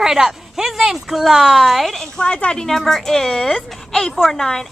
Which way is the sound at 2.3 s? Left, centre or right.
Left.